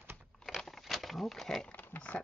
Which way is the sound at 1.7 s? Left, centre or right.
Left.